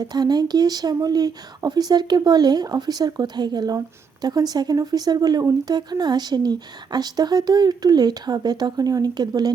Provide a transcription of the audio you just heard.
থানায় গিয়ে শ্যামলী অফিসারকে বলে, অফিসার কোথায় গেল? তখন সেকেন্ড অফিসার বলে, উনি তো এখনও আসেনি, আসতে হয়তো একটু লেট হবে। তখনই অনিকেত বলে,